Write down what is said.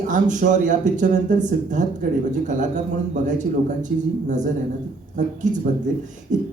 I am sure या पिक्चरनंतर सिद्धार्थकडे म्हणजे कलाकार म्हणून बघायची लोकांची जी नजर आहे ना, ती नक्कीच बदलेल.